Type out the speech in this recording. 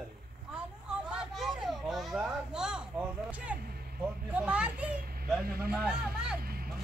آذر؟ آذر. آذر. تو مردی؟ بله، من مردم. مردی. من.